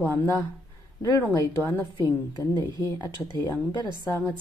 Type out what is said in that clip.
Huamna, rilru ngaihtuahna fing kan neih hi a tha thei ang ber a sanga.